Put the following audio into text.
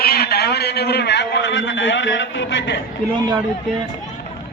ಇಲ್ಲೊಂದು ಎರಡು ಐತೆ.